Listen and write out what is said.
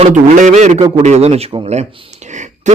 உள்ளேவே இருக்கக்கூடியதுன்னு வச்சுக்கோங்களேன்.